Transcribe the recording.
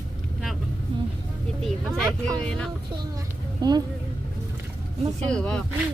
เนาะ อีตีมันใส่คือเนาะ มา สิชื่อบ่